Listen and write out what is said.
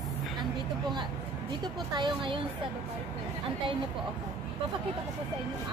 Andito po tayo ngayon sa Dubai po. Antayin niyo po ako. Papakita ko po sa inyo.